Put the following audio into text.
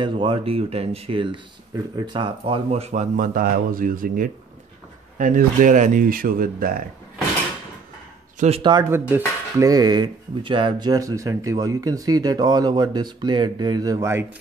Has washed the utensils. It's almost 1 month I was using it, and is there any issue with that? So start with this plate which I have just recently bought. You can see that all over this plate there is a white